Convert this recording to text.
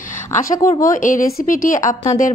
আশা করব এই রেসিপিটি আপনাদের।